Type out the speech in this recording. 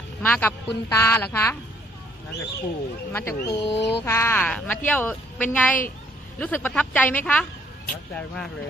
มากับคุณตาเหรอคะ มาจากปู่ มาจากภูค่ะ มาเที่ยวเป็นไงรู้สึกประทับใจไหมคะ ประทับใจมากเลย